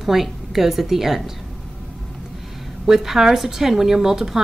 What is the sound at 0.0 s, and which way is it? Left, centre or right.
A woman's voice, centre.